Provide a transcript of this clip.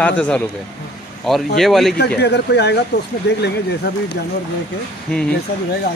7,000 रुपये। और ये वाले की क्या? भी अगर कोई आएगा तो उसमें देख लेंगे, जैसा भी जानवर देखे जैसा भी रहेगा।